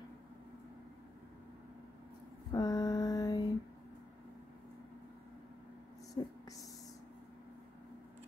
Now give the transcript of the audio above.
5, 6.